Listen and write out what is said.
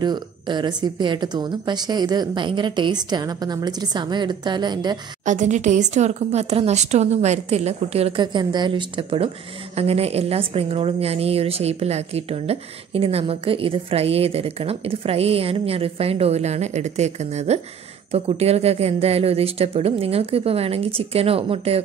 Recipe ആയിട്ട് തോന്നും. പക്ഷേ ഇത് ഭയങ്കര ടേസ്റ്റാണ്. അപ്പോൾ നമ്മളിച്ചിരി സമയം എടുത്താൽ അതിന്റെ ടേസ്റ്റ് ഓർക്കുമ്പോൾ അത്ര നഷ്ടമൊന്നും വരത്തില്ല. കുട്ടികൾക്കൊക്കെ എന്തായാലും ഇഷ്ടപ്പെടും. അങ്ങനെ എല്ലാ സ്പ്രിംഗ് റോളും ഞാൻ ഈ ഒരു ഷേപ്പിലാക്കിയിട്ടുണ്ട്. ഇനി നമുക്ക് ഇത് ഫ്രൈ ചെയ്തെടുക്കണം. ഇത് ഫ്രൈ ചെയ്യാനും ഞാൻ റിഫൈൻഡ് ഓയിലാണ് എടുത്തേക്കുന്നത്. അപ്പോൾ കുട്ടികൾക്കൊക്കെ എന്തായാലും ഇത് ഇഷ്ടപ്പെടും. നിങ്ങൾക്ക് ഇപ്പോൾ വേണമെങ്കിൽ ചിക്കനോ മുട്ടയോ